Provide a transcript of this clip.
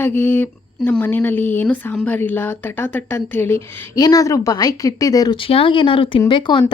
ಹಾಗೆ ನಮ್ಮ ಮನೆಯಲ್ಲಿ ಏನೂ ಸಾಂಬಾರಿಲ್ಲ, ತಟ ತಟ ಅಂಥೇಳಿ ಏನಾದರೂ ಬಾಯಿ ಕೆಟ್ಟಿದೆ, ರುಚಿಯಾಗಿ ಏನಾದ್ರು ತಿನ್ನಬೇಕು ಅಂತ.